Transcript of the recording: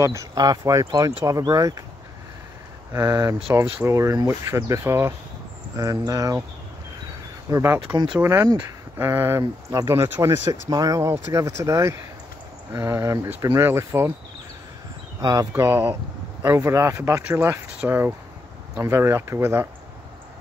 Good halfway point to have a break. So obviously we were in Whichford before, and now we're about to come to an end. I've done a 26 mile altogether today. It's been really fun. I've got over half a battery left, so I'm very happy with that.